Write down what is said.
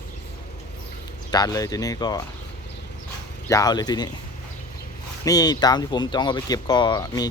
จัดเลยทีนี้ก็ ยาวเลยทีนี้ นี่ตามที่ผมจองเอาไปเก็บก็มี